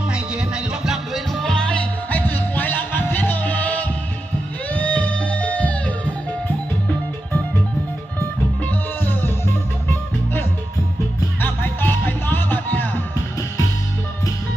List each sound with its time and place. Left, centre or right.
0.1 s music: centre
1.1 s music: centre
2.0 s music: left
8.6 s music: left
11.3 s music: left